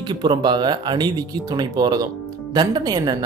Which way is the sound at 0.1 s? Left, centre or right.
Right.